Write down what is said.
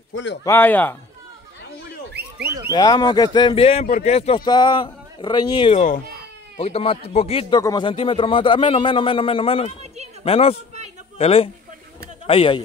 Julio. Vaya. Veamos que estén bien porque esto está reñido. Un poquito más, poquito, como centímetro más atrás. Menos, menos, menos, menos, menos. Menos. L. Ahí, ahí.